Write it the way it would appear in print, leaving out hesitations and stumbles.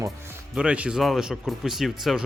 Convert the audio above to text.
До речі, залишок корпусів це вже.